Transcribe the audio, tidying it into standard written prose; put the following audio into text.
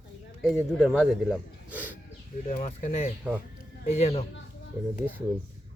এই যে দুটার মাঝে দিলাম। দুইটার মাঝখানে? হ্যাঁ। এই যে নাও। এনে দিছুন।